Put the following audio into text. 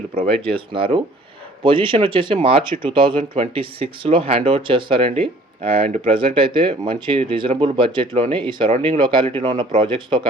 Provide చేస్తున్నారు. Position వచ్చేసి March 2026లో hand over చేస్తారండి. అండ్ ప్రజెంట్ అయితే మంచి రీజనబుల్ బడ్జెట్లోనే ఈ సరౌండింగ్ లొకాలిటీలో ఉన్న ప్రాజెక్ట్స్తో.